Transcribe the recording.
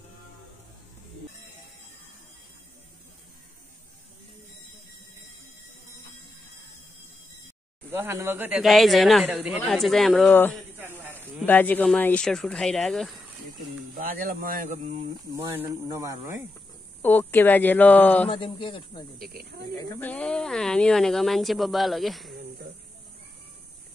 Guys हैन, आज चाहिँ हाम्रो बाजेकोमा स्ट्रिट फुड खाइरहेको। बाजेलाई माया नमार्नु है। ओके बाजे ल। ए हामी भनेको मान्छे बब्बाल हो के।